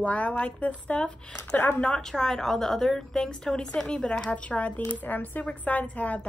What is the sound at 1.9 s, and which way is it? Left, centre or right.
A woman's voice, centre.